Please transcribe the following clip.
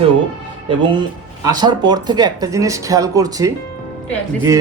এবং আসার পর থেকে একটা জিনিস খেয়াল করছি যে।